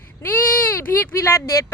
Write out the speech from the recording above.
นี่พริกพี่รัฐเด็ด